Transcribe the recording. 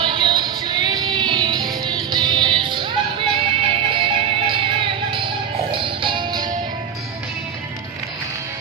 Your dreams disappear.